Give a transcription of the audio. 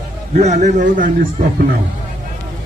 Duya, lɛ dɛn stɔp naw.